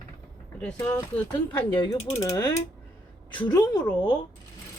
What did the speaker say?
그래서 그 등판 여유분을 주름으로.